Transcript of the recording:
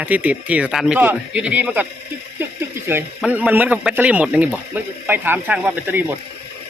ที่ติดที่สตาร์ทไม่ติด ก็อยู่ดีๆมันก็จึ๊กจึ๊กจึ๊กเฉย มันเหมือนกับแบตเตอรี่หมดอย่างงี้บ่ ๆมันไปถามช่างว่าแบตเตอรี่หมด